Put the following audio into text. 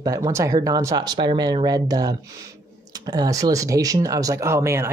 But once I heard Nonstop Spider-Man and read the solicitation, I was like, oh man, I